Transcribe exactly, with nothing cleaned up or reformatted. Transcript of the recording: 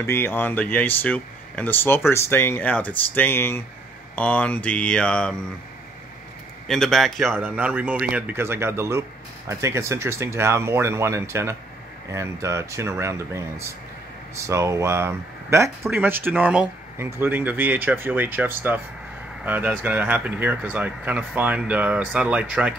Be on the Yaesu, and the sloper is staying out. It's staying on the um, in the backyard. I'm not removing it because I got the loop. I think it's interesting to have more than one antenna and uh, tune around the bands. So um, back pretty much to normal, including the V H F, U H F stuff uh, that's gonna happen here, 'cause I kind of find uh, satellite tracking.